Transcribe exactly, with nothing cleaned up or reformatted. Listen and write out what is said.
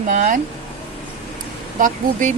Hemen. Bak bu benim.